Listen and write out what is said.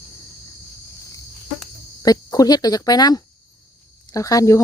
ไปขุดเฮ็ดก็อยากไปน้ำเราคานอยู่